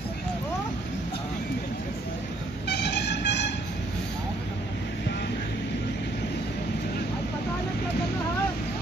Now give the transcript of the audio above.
पता है ना क्या करना है?